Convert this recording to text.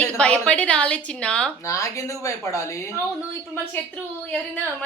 భయపడి రాలే చిన్న. నాకెందుకు భయపడాలి? అవును, ఇప్పుడు మన శత్రువు ఎవరైనా.